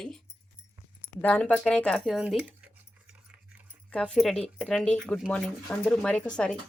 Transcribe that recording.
దాని పక్కనే కాఫీ ఉంది. కాఫీ రెడీ, రండి. గుడ్ మార్నింగ్ అందరూ మరొకసారి.